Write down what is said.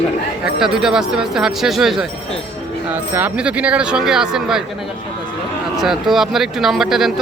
একটা দুইটা বাজতে বাজতে হাট শেষ হয়ে যায়। আচ্ছা, আপনি তো কেনাকাটার সঙ্গে আছেন ভাই। আচ্ছা, তো আপনার একটু নাম্বারটা দেন তো।